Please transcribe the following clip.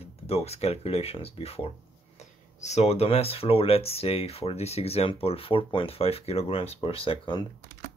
Those calculations before. So the mass flow, let's say for this example, 4.5 kilograms per second.